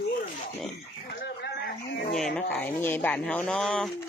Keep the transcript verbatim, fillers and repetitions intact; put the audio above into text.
นี่ แม่ใหญ่มาขายแม่ใหญ่บ้านเฮาเนาะ